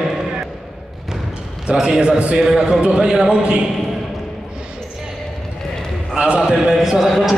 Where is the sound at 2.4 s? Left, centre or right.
Centre.